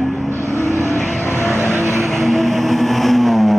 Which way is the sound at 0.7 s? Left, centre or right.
Right.